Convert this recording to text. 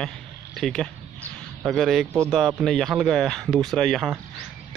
ठीक है। अगर एक पौधा आपने यहाँ लगाया, दूसरा यहाँ।